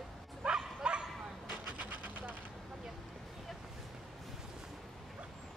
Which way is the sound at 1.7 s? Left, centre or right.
Right.